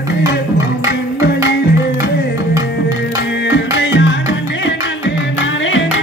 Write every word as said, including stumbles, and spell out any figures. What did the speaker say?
பூந்தென்மையிலே.